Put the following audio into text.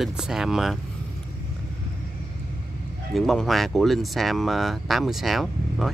Linh sam, những bông hoa của linh sam 86. Nó.